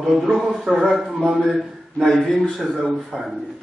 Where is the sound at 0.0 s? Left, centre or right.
Centre.